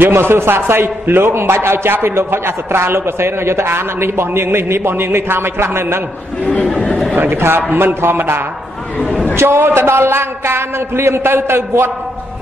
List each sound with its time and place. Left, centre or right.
0.1 s a man's voice: right
6.6 s speech: centre
7.2 s a man's voice: right
8.9 s a woman's voice: left
9.3 s a man's voice: right